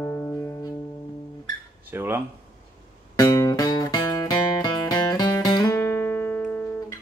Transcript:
Saya ulang.